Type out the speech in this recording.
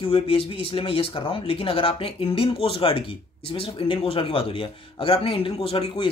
QAPSB, इसलिए मैं yes कर रहा हूँ। लेकिन अगर आपने Indian coast guard की, इसमें सिर्फ Indian coast guard की बात हो रही है, अगर आपने Indian coast guard की कोई